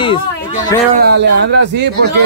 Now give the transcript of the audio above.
Pero Alejandra sí, porque...